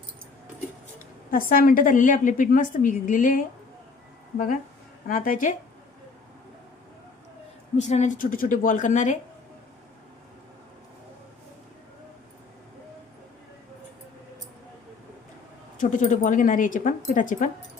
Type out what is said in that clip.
5-6 मिनटं झालेले, आपले पीठ मस्त भिजलेले आहे बघा. आणि आता याचे मिश्रणाचे छोटे छोटे बॉल करणार आहे. छोटे छोटे बॉल घेणार आहे याचे पण, पिठाचे पण.